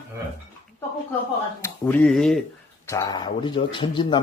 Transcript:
또 그 엎어가지고. 우리 자, 우리 저 천진난.